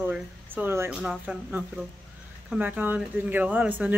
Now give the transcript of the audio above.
Solar light went off. I don't know if it'll come back on. It didn't get a lot of sun.